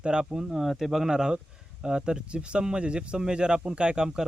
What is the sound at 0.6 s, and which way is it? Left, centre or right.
Speech, centre.